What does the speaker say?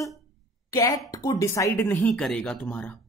Cat को decide नहीं करेगा तुम्हारा।